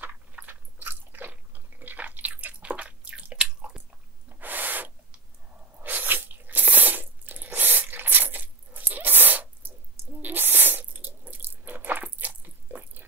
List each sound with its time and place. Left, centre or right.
0.0 s biting: right; by 3.8 s centre
4.4 s owl: right
5.8 s a sound: right